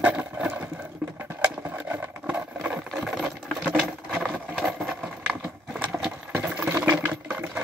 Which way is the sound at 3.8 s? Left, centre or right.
Centre.